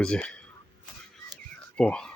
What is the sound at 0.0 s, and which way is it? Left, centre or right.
Speech, centre.